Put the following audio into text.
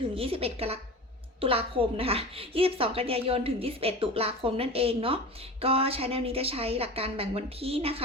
ถึง 21 กรกตุลาคมนะคะ 22 กันยายนถึง 21 ตุลาคมนั่นเองเนาะ ก็channel นี้จะใช้หลักการแบ่งวันที่นะคะ